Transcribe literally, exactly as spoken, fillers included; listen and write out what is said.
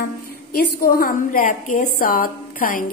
इसको हम रैप के साथ खाएंगे।